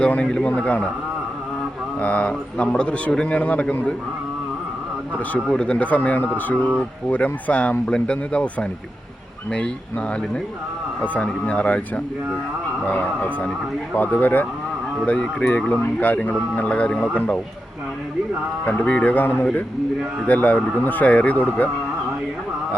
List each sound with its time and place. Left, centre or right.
0.0 s a man's voice: centre
2.0 s a man's voice: centre
5.5 s a man's voice: centre
11.0 s speech: left
18.6 s speech: centre